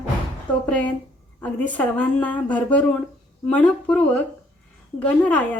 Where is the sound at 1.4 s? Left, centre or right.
Centre.